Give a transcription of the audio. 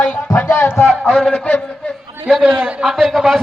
பஞ்சாயத்தார் அவர்களுக்கு எங்களது அன்பிற்கு.